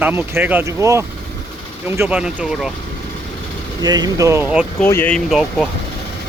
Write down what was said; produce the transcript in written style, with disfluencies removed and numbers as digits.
나무 개 가지고 용접하는 쪽으로 얘 힘도 얻고 얘 힘도 얻고.